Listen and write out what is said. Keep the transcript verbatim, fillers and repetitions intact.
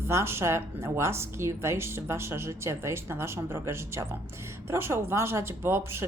Wasze łaski, wejść w Wasze życie, wejść na Waszą drogę życiową. Proszę uważać, bo przy